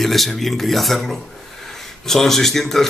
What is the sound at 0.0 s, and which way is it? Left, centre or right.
A man's voice, centre.